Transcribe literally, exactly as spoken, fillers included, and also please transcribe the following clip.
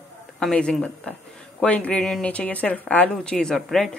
Amazing बनता है। कोई इंग्रेडिएंट नहीं चाहिए, सिर्फ आलू, चीज़ और ब्रेड।